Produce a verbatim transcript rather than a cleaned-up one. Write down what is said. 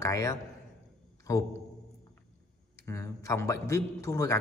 Cái hộp phòng bệnh vi ai pi thuốc nuôi cá.